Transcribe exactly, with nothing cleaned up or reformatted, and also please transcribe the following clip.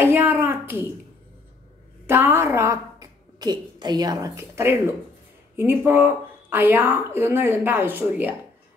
തയ്യാറാക്കി, താറാക്കി, തയ്യാറാക്കി, അത്രയേ ഉള്ളൂ. ഇനിയിപ്പോൾ അയാ ഇതൊന്നും എഴുതേണ്ട ആവശ്യമില്ല.